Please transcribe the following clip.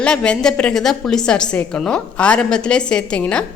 நல்லா வெந்த பிறகு தான் புளிசாறு சேர்க்கணும். ஆரம்பத்திலே சேர்த்திங்கன்னா.